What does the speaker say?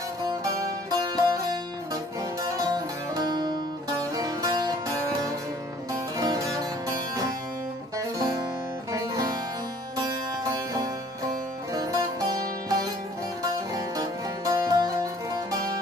(no speech)